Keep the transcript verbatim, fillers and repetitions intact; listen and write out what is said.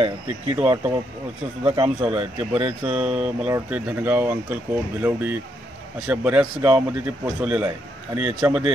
ते किट वाटपाचं सुद्धा काम चालू आहे. ते बरेच मला वाटते धनगाव, अंकलखोप, भिलवडी अशा बऱ्याच गावामध्ये ते पोचवलेलं आहे आणि याच्यामध्ये.